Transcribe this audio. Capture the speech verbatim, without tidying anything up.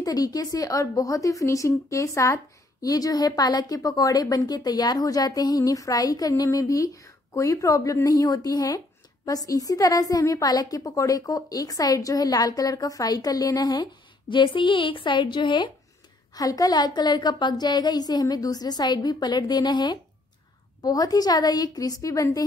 तरीके से और बहुत ही फिनिशिंग के साथ ये जो है पालक के पकौड़े बनके तैयार हो जाते हैं। इन्हें फ्राई करने में भी कोई प्रॉब्लम नहीं होती है। बस इसी तरह से हमें पालक के पकौड़े को एक साइड जो है लाल कलर का फ्राई कर लेना है। जैसे ये एक साइड जो है हल्का लाल कलर का पक जाएगा, इसे हमें दूसरे साइड भी पलट देना है। बहुत ही ज़्यादा ये क्रिस्पी बनते हैं।